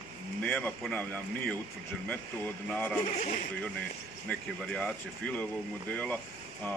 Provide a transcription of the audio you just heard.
Nema, ponavljam, nije utvrđen metod, naravno postoje one neke varijacije Fileovog modela.